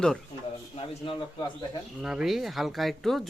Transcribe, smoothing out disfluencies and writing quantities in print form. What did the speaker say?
সুন্দর। নাভি ঝুলানো লক্ষ্য আছে দেখেন। নাভি হালকা একটু।